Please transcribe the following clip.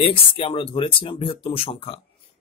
X কে আমরা ধরেছিলাম বৃহত্তম সংখ্যা।